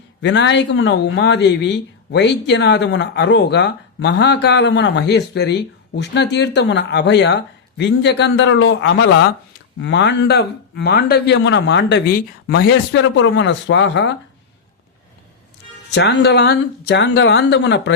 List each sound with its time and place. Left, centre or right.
0.2 s speech: left
16.0 s speech: left